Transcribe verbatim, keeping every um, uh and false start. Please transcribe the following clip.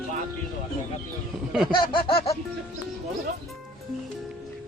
বাদ দিয়ে দেবো, টাকা দিয়ে দেবো। বলো।